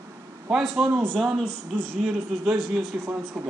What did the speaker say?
Quais foram os anos dos vírus, dos dois vírus que foram descobertos?